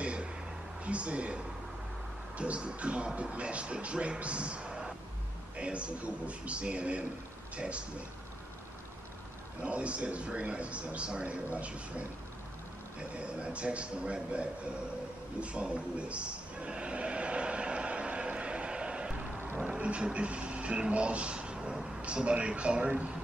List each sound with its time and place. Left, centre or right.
0.0 s a sound: right
0.8 s a man's voice: right
9.7 s a man's voice: right
13.1 s a man's voice: right
15.4 s a sound: right
19.8 s a man's voice: right